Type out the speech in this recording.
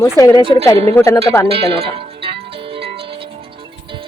ഏകദേശം ഒരു കരിമ്പിൻ കൂട്ടെന്നൊക്കെ പറഞ്ഞിട്ട് നോക്കാം.